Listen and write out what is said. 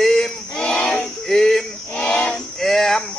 M M M.